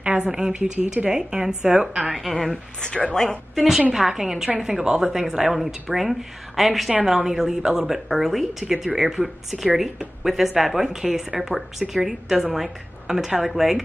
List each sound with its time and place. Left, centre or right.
0.0 s a sound: right
0.3 s a woman's voice: centre
2.0 s speech: centre
2.8 s speech: left
3.5 s speech: centre
4.8 s speech: centre